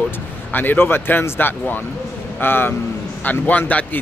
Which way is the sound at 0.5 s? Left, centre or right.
Left.